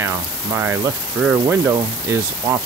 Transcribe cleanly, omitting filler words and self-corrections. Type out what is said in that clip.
Now, my left rear window is off.